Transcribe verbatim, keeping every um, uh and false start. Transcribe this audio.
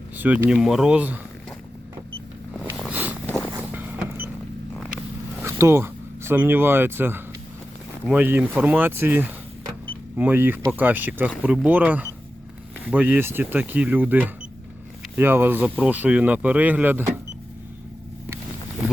Сьогодні мороз. Хто сумнівається в моїй інформації, в моїх показчиках прибора, бо є і такі люди, я вас запрошую на перегляд.